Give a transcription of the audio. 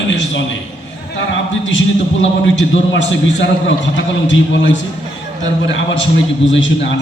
জলে। তার আবৃত্তি শুনে তো পোলাপান উঠে দৌড় মারছে, বিচারকরাও খাতা কলম দিয়ে বলাইছে। তারপরে আবার সবাইকে বুঝাই শুনে।